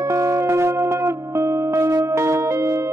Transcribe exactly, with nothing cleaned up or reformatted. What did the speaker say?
(no speech)